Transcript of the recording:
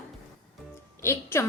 1 चम्मच।